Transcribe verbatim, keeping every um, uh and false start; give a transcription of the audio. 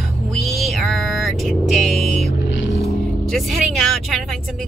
We are today just heading out, trying to find something.